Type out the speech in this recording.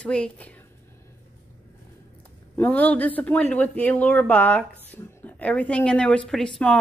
Week. I'm a little disappointed with the Allure box. Everything in there was pretty small.